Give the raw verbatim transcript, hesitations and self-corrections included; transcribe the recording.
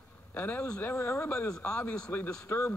And it was, everybody was obviously disturbed.